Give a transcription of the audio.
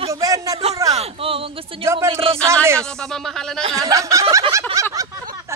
Gobernadora. Oh, kung gusto niyo Jobel humingi ng Rosales. Alak, pamamahala ng alak.